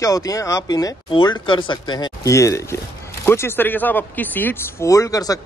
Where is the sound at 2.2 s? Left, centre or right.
Left.